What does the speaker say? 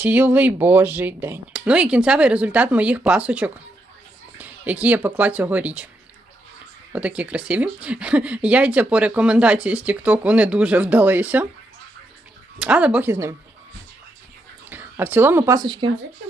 Цілий божий день. Ну і кінцевий результат моїх пасочок, які я пекла цьогоріч. Отакі красиві. Яйця по рекомендації з TikTok не дуже вдалися. Але Бог із ним. А в цілому пасочки.